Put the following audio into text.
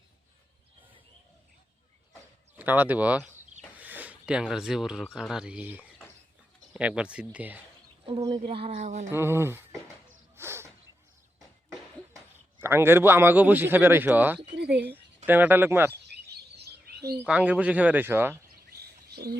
কাড়া দিব ট্যাংরার যে বড় কাড়া রে, একবার সিদ্ধ। বমি করে হারা হবে না। কাঙ্গের আমাকেও বসে খাবে রাইস। করে দে। ট্যাংরাটা লোক মার, কাঙ্গের বসে খাবে রাইস।